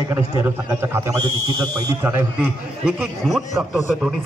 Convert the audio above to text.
Ganesh tarot संघाच्या खात्यामध्ये निश्चितच पहिली चढाई होती. एक एक गुण प्राप्त होतो दोन्ही.